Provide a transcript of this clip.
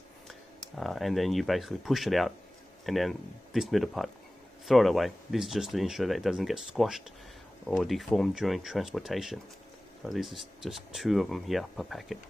And then you basically push it out, and then this middle part, throw it away. This is just to ensure that it doesn't get squashed or deformed during transportation. So this is just two of them here per packet.